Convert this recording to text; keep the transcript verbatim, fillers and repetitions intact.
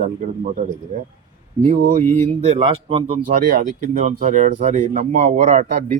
ಅಲ್ಲಿ ಮಾತಾಡಿದ್ರೆ ನೀವು ಈ ಹಿಂದೆ ಲಾಸ್ಟ್ ಮಂತ್ ಒಂದು ಸಾರಿ, ಅದಕ್ಕಿಂತ ಒಂದು ಸಾರಿ, ಎರಡು ಸಾರಿ ನಮ್ಮ ಹೋರಾಟ ಡಿ.